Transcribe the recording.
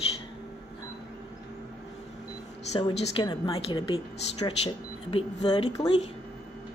So we're just going to make it a bit, stretch it a bit vertically.